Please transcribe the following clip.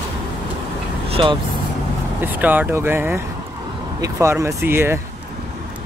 Shops start हो गए हैं। एक फार्मेसी है।